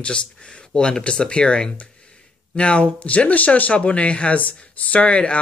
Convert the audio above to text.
Just will end up disappearing. Now, Jean-Michel Charbonnet has started